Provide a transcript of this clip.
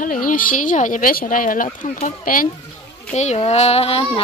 Lử như xí rồi thì bé sẽ đây ở là thằng có bên bé giờ.